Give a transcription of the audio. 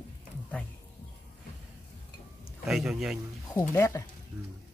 Tay. Tay cho nhanh. Khô đét này. Ừ.